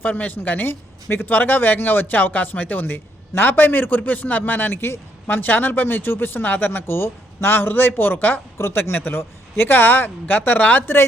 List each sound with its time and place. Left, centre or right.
0.0 s a woman's voice: left
5.4 s speech: left
8.5 s speech: left